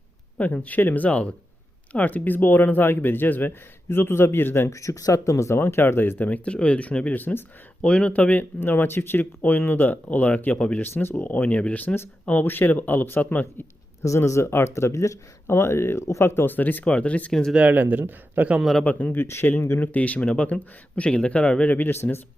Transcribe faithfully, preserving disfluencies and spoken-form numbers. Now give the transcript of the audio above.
Bakın, Shell'imizi aldık. Artık biz bu oranı takip edeceğiz ve yüz otuza birden küçük sattığımız zaman kardayız demektir. Öyle düşünebilirsiniz. Oyunu tabi normal çiftçilik oyunu da olarak yapabilirsiniz, oynayabilirsiniz. Ama bu Shell'i alıp satmak hızınızı arttırabilir. Ama e, ufak da olsa risk vardır. Riskinizi değerlendirin. Rakamlara bakın. Shell'in günlük değişimine bakın. Bu şekilde karar verebilirsiniz.